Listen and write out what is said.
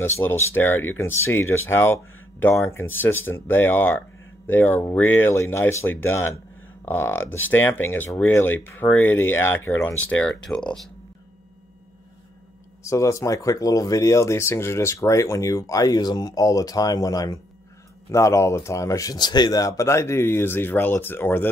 This little Starrett, you can see just how darn consistent they are. They are really nicely done. The stamping is really pretty accurate on Starrett tools. So that's my quick little video. These things are just great when I use them all the time when I'm, not all the time, I shouldn't say that, but I do use these relative, or this.